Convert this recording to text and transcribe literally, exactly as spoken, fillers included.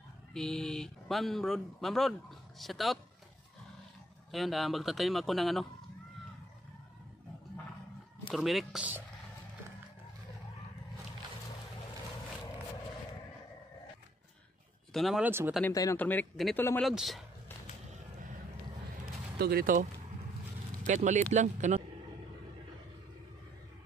Si Ma'am Rod, Ma'am Rod, shout out. Ayun, uh, magtatanim ako ng ano, turmeric. Ito na mga lods, magtatanim tayo ng turmeric. Ganito lang mga lods. Ito ganito. Kahit maliit lang, ganun.